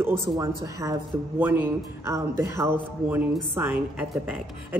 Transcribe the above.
You also want to have the warning, the health warning sign at the back. And